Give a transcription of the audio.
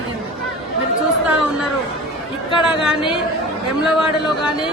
మీరు చూస్తూ ఉన్నారు, ఇక్కడ కానీ వేములవాడలో కానీ.